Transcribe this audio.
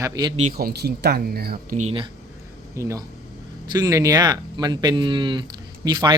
ครับ SSD ของ Kingston นะครับตัวนี้นะ นี่เนาะ ซึ่งในเนี้ยมันเป็น มีไฟล์